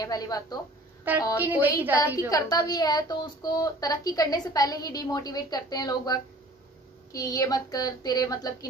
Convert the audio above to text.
पहली बात तो। और तरक्की नहीं देखी जाती कोई तरक्की करता भी है तो उसको तरक्की करने से पहले ही डिमोटिवेट करते हैं लोग कि ये मत कर, तेरे मतलब की।